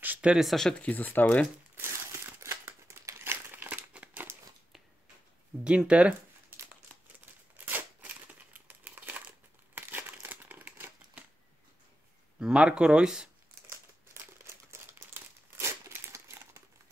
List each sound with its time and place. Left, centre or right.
0.0 s a sound: right
0.4 s speech: centre
0.7 s speech: left
1.8 s crumpling: right
5.6 s speech: centre
7.5 s crumpling: right
12.4 s speech: centre
14.1 s crumpling: right